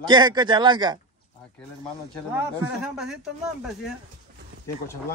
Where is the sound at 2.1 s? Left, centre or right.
Centre.